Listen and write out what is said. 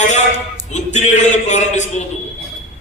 ಉದ್ದಿಮೆಗಳನ್ನು ಪ್ರಾರಂಭಿಸಬಹುದು.